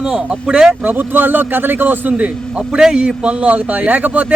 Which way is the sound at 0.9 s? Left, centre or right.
Right.